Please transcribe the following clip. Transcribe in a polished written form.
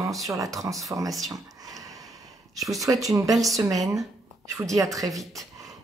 Sur la transformation. Je vous souhaite une belle semaine. Je vous dis à très vite.